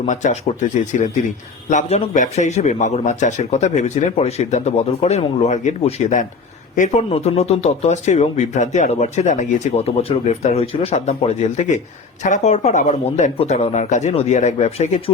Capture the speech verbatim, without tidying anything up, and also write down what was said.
মাছ চাষ করতে চেয়েছিলেন তিনি। লাভজনক ব্যবসা হিসেবে মাগুর মাছ চাষের কথা ভেবেছিলেন, পরে সিদ্ধান্ত বদল করেন এবং লোহার গেট বসিয়ে দেন। এরপর নতুন নতুন তথ্য আসছে এবং বিভ্রান্তি আরও বাড়ছে। জানা গিয়েছে, গত বছরও গ্রেফতার হয়েছিল সাদ্দাম। পরে জেল থেকে ছাড়া পাওয়ার পর আবার মন দেন প্রতারণার কাজে। নদিয়ার এক ব্যবসায়ীকে।